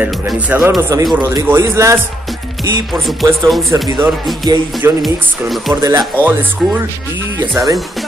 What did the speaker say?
El organizador, nuestro amigo Rodrigo Islas. Y por supuesto un servidor DJ Johnny Mix con lo mejor de la Old School. Y ya saben,